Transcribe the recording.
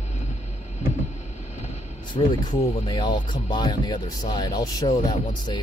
It's really cool when they all come by on the other side. I'll show that once they